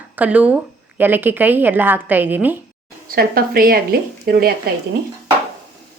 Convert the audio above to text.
ಕಲ್ಲು, ಏಲಕ್ಕಿಕಾಯಿ ಎಲ್ಲ ಹಾಕ್ತಾಯಿದ್ದೀನಿ. ಸ್ವಲ್ಪ ಫ್ರೈ ಆಗಲಿ, ಈರುಳ್ಳಿ ಹಾಕ್ತಾಯಿದ್ದೀನಿ.